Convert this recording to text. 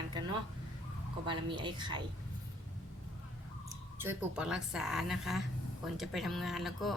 กันเนาะ ก็บารมีไอ้ไข่ ช่วยปกปักรักษานะคะก่อนจะไปทำงานแล้วก็